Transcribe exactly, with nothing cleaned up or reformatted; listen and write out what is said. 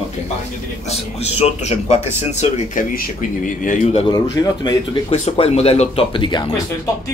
Ok. Il bagno direttamente. Qui sotto c'è qualche sensore che capisce, quindi vi, vi aiuta con la luce di notte. Mi hai detto che questo qua è il modello top di gamma. Questo è il top di